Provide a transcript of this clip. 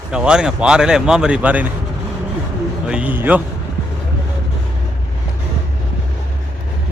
பாருங்க பாறையில் எம்மா பெரிய பாறைன்னு. ஐயோ.